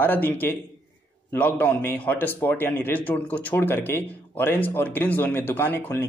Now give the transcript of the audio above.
12 दिन के लॉकडाउन में हॉटस्पॉट यानी रेड जोन को छोड़ करके ऑरेंज और ग्रीन जोन में दुकानें खोलने।